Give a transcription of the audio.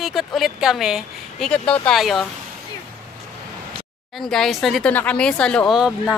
Ikot ulit kami. Ikot daw tayo. Ayan guys, nandito na kami sa loob ng